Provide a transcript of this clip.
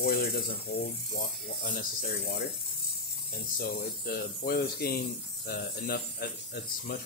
Boiler doesn't hold unnecessary water, and so the boiler's getting enough as much.